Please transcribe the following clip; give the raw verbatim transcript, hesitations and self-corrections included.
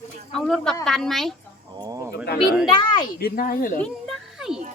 เอารถกับตันไหม อ๋อไม่เป็นไร บินได้ บินได้ด้วยเหรอ บินได้